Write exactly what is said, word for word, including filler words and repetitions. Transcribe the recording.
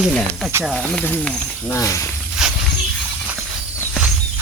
না। আচ্ছা, আমি দেখেন না। না।